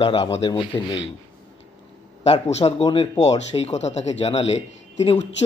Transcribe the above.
আর আমাদের মধ্যে নেই। তার প্রসাদ গ্রহণের পর সেই কথা তাকে জানালে তিনি উচ্চ